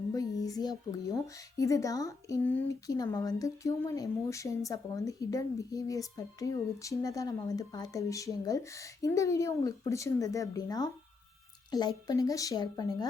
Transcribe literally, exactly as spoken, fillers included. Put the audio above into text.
ரொம்ப ஈஸியாக புரியும். இதுதான் இன்றைக்கி நம்ம வந்து ஹியூமன் எமோஷன்ஸ் அப்புறம் வந்து ஹிடன் பிஹேவியர்ஸ் பற்றி ஒரு சின்னதாக நம்ம வந்து பார்த்த விஷயங்கள். இந்த வீடியோ உங்களுக்கு பிடிச்சிருந்தது அப்படின்னா லைக் பண்ணுங்கள், ஷேர் பண்ணுங்கள்.